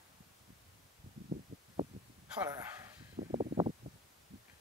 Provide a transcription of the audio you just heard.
Oh là là.